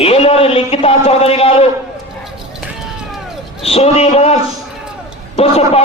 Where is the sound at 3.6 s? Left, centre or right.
Left.